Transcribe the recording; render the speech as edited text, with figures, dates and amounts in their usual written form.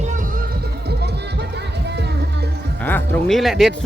ตรงนี้แหละเด็ด